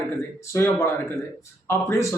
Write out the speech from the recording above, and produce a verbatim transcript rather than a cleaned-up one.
இருக்குது, சுயபலம் இருக்குது அப்படின்னு.